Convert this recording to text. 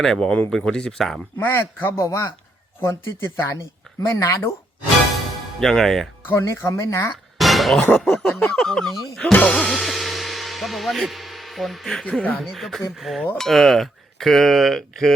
ไหนบอกว่ามึงเป็นคนที่13 ไม่เขาบอกว่าคนที่13นี่ไม่นะดู ยังไงอ่ะ คนนี้เขาไม่นะ อ๋อ แต่นะคนนี้เขาบอกว่านี่คนที่13นี่ต้องเป็นผัว เออ คือ